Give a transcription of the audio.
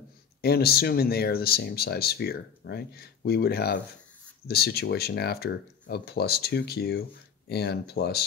And assuming they are the same size sphere, right? We would have the situation after of plus 2q and plus